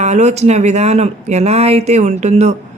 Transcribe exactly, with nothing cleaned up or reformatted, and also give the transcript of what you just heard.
ఆలోచన విధానం ఎలా అయితే ఉంటుందో.